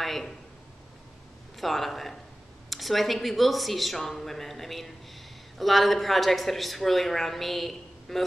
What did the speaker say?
thought of it. So I think we will see strong women. I mean, a lot of the projects that are swirling around me, most